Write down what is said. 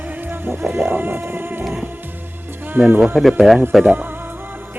เราไปแล้วเนาะ แม่นบ่ ทันได้ไปแล้ว ไปแล้ว